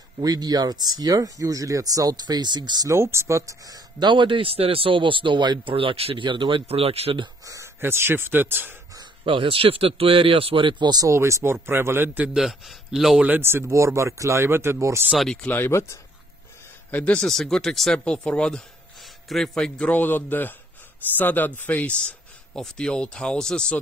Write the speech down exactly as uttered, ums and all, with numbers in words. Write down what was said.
vineyards here, usually at south-facing slopes, but nowadays there is almost no wine production here. The wine production has shifted, well, has shifted to areas where it was always more prevalent, in the lowlands, in warmer climate and more sunny climate. And this is a good example for one grapevine grown on the southern face of the old houses. So